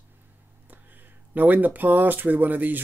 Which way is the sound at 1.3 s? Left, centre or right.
Right.